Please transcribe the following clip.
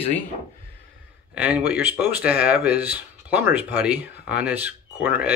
And what you're supposed to have is plumber's putty on this corner.